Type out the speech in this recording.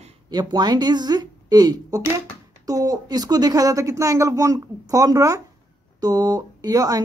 ये point is A. Okay, तो इसको देखा जाता है कितना एंगल फॉर्म रहा है, तो यह।